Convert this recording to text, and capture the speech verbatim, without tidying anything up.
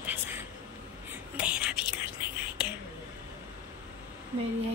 तेरा भी करने का है क्या? मेरी है।